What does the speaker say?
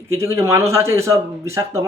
কিছু কিছু মানুষ আছে এসব বিষাক্ত।